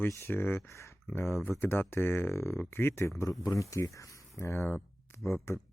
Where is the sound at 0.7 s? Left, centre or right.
Left.